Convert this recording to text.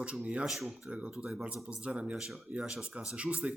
Mnie Jasiu, którego tutaj bardzo pozdrawiam, Jasia z klasy szóstej.